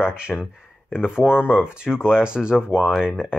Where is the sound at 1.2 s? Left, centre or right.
Left.